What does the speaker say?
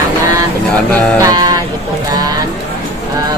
Punya anak. Nikah gitu kan.